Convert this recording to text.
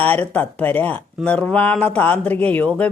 തത്പര നിർവാണ താന്ത്രിക യോഗ.